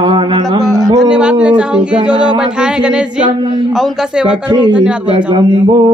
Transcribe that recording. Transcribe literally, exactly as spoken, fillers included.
मतलब धन्यवाद देना चाहूँगी जो जो बैठाए हैं गणेश जी और उनका सेवा करूँ, धन्यवाद बोलना चाहूँगी।